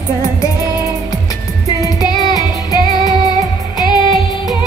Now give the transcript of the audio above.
で二人は永遠。